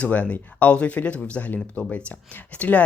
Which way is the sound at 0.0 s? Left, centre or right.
Centre.